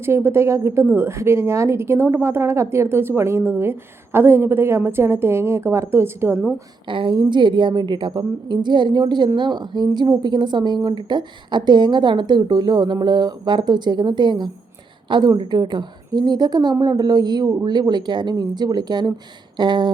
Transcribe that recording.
ചെയ്യുമ്പോഴത്തേക്കാണ് കിട്ടുന്നത്. പിന്നെ ഞാൻ ഇരിക്കുന്നതുകൊണ്ട് മാത്രമാണ് കത്തിയെടുത്ത് വെച്ച് പണിയുന്നത്. അത് കഴിഞ്ഞപ്പോഴത്തേക്ക് അമ്മച്ചിയാണെങ്കിൽ തേങ്ങയൊക്കെ വറുത്ത് വെച്ചിട്ട് വന്നു ഇഞ്ചി അരിയാൻ വേണ്ടിയിട്ട്. അപ്പം ഇഞ്ചി അരിഞ്ഞുകൊണ്ട് ചെന്ന് ഇഞ്ചി മൂപ്പിക്കുന്ന സമയം കൊണ്ടിട്ട് ആ തേങ്ങ തണുത്ത് കിട്ടുമല്ലോ, നമ്മൾ വറുത്ത് വെച്ചേക്കുന്ന തേങ്ങ, അതുകൊണ്ടിട്ട് കേട്ടോ. പിന്നെ ഇതൊക്കെ നമ്മളുണ്ടല്ലോ ഈ ഉള്ളി പൊളിക്കാനും ഇഞ്ചി പൊളിക്കാനും.